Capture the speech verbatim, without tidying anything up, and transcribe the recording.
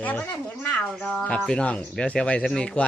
แต่บ่ได้เห็นมาเอาดอก ครับพี่น้องเดี๋ยวเสียไว้สำนีกว่า